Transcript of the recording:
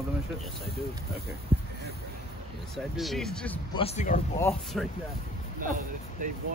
Them and shit? Yes, I do. Okay. Yes, I do. She's just busting our balls right now. No, they.